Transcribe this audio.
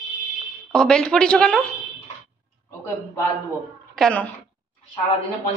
ওকে belt পরিয়েছো কেন? ওকে বাঁধবো। কেন? সারাদিনে।